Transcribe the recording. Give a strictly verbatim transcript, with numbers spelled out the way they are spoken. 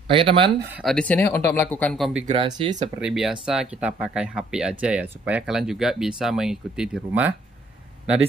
Oke teman, di sini untuk melakukan konfigurasi seperti biasa kita pakai H P aja ya, supaya kalian juga bisa mengikuti di rumah. Nah, di